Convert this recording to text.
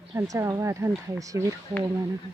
ท่านเจ้าอาวาสท่านไถ่ชีวิตโคมานะคะ